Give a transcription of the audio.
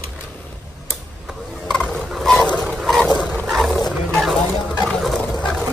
Dia jadi layang.